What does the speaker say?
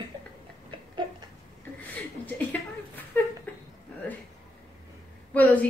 Bueno, si